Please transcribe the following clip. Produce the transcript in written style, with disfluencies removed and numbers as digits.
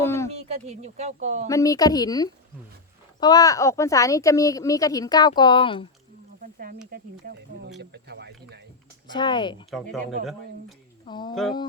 มันมีกระถินอยู่เก้ากอง มันมีกระถิน เพราะว่าออกพรรษานี้จะมีกระถินเก้ากอง ออกพรรษามีกระถินเก้ากอง จะไปถวายที่ไหน ใช่ จองจองเลยเด้อ อ๋อ ก็